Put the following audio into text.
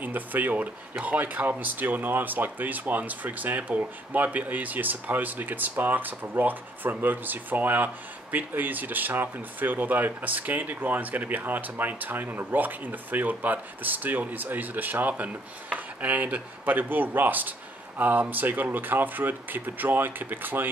In the field. Your high carbon steel knives like these ones, for example, might be easier supposedly to get sparks off a rock for emergency fire, bit easier to sharpen in the field, although a Scandi grind is going to be hard to maintain on a rock in the field, but the steel is easier to sharpen, but it will rust. So you've got to look after it, keep it dry, keep it clean.